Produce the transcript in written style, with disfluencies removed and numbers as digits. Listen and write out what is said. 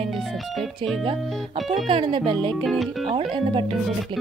എങ്കിൽ സബ്സ്ക്രൈബ് ചെയ്യുക. അപ്പോൾ കാണുന്ന ബെല്ലൈക്കണിൽ ഓൾ എന്ന ബട്ടൺ കൂടെ ക്ലിക്ക്.